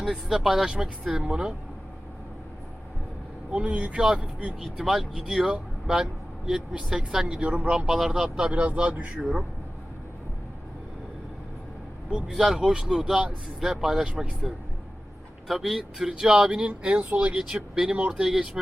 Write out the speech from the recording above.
De sizle paylaşmak istedim bunu. Onun yükü hafif, büyük ihtimal gidiyor. Ben 70-80 gidiyorum. Rampalarda hatta biraz daha düşüyorum. Bu güzel hoşluğu da sizle paylaşmak istedim. Tabii tırcı abinin en sola geçip benim ortaya geçmem.